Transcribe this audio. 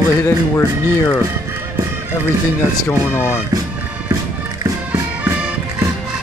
To hit anywhere near everything that's going on.